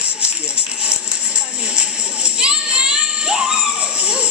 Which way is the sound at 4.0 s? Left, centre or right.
Right.